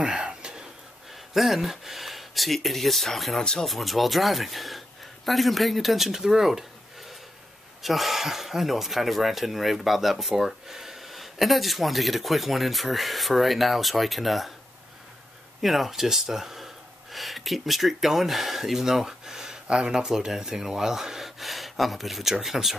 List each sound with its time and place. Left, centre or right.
0.0 s a sound: right
1.3 s speech: centre
7.8 s speech: centre
15.6 s speech: centre